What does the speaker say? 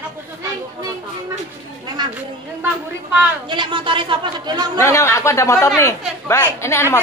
Neng Mangguri. Neng Mangguri pol. Nyelek motore sapa sedelok. Nih, aku ada motor nih. Mbak, ini ada motor.